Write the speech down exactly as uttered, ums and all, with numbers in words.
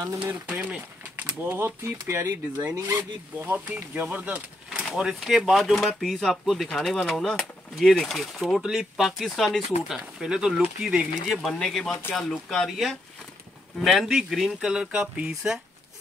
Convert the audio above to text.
निन्यानवे रुपए में। बहुत ही प्यारी डिजाइनिंग है जी, बहुत ही जबरदस्त। और इसके बाद जो मैं पीस आपको दिखाने वाला हूँ ना, ये देखिए टोटली पाकिस्तानी सूट है। पहले तो लुक ही देख लीजिए, बनने के बाद क्या लुक आ रही है। मेहंदी ग्रीन कलर का पीस है।